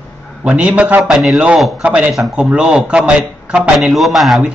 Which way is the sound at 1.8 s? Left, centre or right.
Centre.